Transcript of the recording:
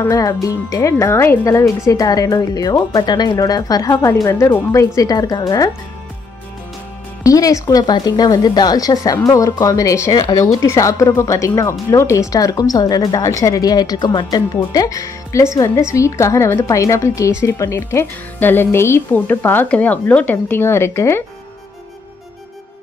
அப்படின்ட்டு. நான் எந்தளவு எக்ஸைட் ஆகிறேனோ இல்லையோ, பட் ஆனால் என்னோடய ஃபர்ஹா வாலி வந்து ரொம்ப எக்ஸைட்டாக இருக்காங்க. கீ ரைஸ் கூட பார்த்திங்கன்னா வந்து தால்ச்சா செம்ம ஒரு காம்பினேஷன். அதை ஊற்றி சாப்பிட்றப்ப பார்த்திங்கன்னா அவ்வளோ டேஸ்ட்டாக இருக்கும். ஸோ அதனால் தால்ச்சா ரெடி ஆகிட்டு இருக்கு மட்டன் போட்டு. ப்ளஸ் வந்து ஸ்வீட்காக நான் வந்து பைனாப்பிள் கேசரி பண்ணியிருக்கேன். நல்ல நெய் போட்டு பார்க்கவே அவ்வளோ டெம்டிங்காக இருக்குது.